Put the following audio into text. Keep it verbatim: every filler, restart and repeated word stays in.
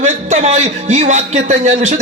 വ്യക്തമായി ഈ വാക്യത്തെ ഞാൻ വിശദീ.